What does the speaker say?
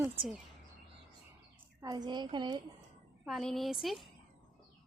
নিচ্ছি। আর যে এখানে পানি নিয়েছি।